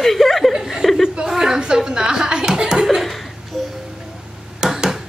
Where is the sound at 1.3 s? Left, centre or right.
Centre.